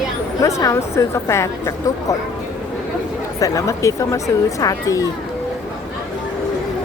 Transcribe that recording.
เมื่อเช้าซื้อกาแฟจากตู้กด เสร็จแล้วเมื่อกี้ก็มาซื้อชาจี